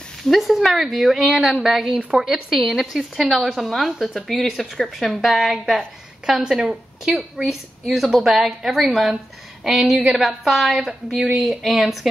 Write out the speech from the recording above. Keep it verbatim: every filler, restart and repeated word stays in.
This is my review and unbagging for Ipsy, and Ipsy's ten dollars a month. It's a beauty subscription bag that comes in a cute reusable bag every month, and you get about five beauty and skin.